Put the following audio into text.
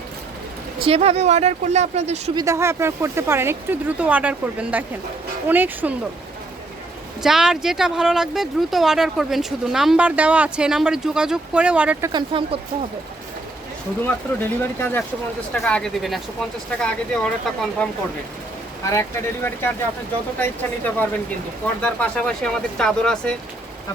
যেভাবে অর্ডার করলে আপনাদের সুবিধা হয় আপনারা করতে পারেন, একটু দ্রুত অর্ডার করবেন। দেখেন অনেক সুন্দর, যার যেটা ভালো লাগবে দ্রুত অর্ডার করবেন। শুধু নাম্বার দেওয়া আছে, এই নাম্বারে যোগাযোগ করে অর্ডারটা কনফার্ম করতে হবে। শুধুমাত্র ডেলিভারি চার্জ 150 টাকা আগে দেবেন, 150 টাকা আগে দিয়ে অর্ডারটা কনফার্ম করবেন। আর একটা ডেলিভারি চার্জ আপনি যতটা ইচ্ছা নিতে পারবেন। কিন্তু পর্দার পাশাপাশি আমাদের চাদর আছে।